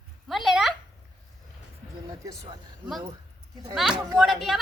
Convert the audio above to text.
म्हणले ना. जुनं ते सोनं. मग? माझ्याकडून मोडत या.